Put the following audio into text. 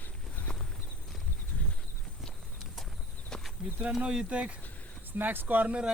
मित्रांनो, इथं एक स्नॅक्स कॉर्नर आहे.